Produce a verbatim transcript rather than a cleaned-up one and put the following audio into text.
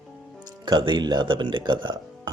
കഥയില്ലാത്തവന്റെ കഥ.